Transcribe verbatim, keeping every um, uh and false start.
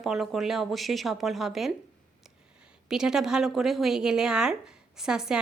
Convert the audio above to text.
Follow করলে অবশ্যই সফল হবেন। পিঠাটা ভালো করে হয়ে গেলে আর সাসে।